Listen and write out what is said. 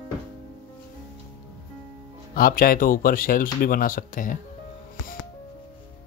आप चाहे तो ऊपर शेल्फ्स भी बना सकते हैं।